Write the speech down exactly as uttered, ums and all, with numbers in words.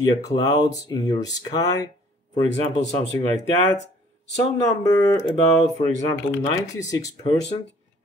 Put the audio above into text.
A clouds in your sky, for example, something like that. Some number about, for example, ninety-six percent.